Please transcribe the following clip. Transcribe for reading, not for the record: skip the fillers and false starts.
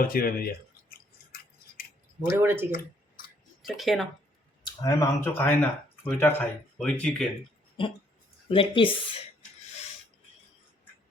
Chicken. ভরে ভরে chicken, খেয়ে নাও। আমি মাংস খাই না, ওইটা খাই, ওই chicken. Leg piece.